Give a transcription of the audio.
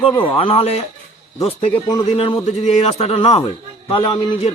করবো, আর নাহলে 10 থেকে 15 দিনের মধ্যে যদি এই রাস্তাটা না হয় তাহলে আমি নিজের।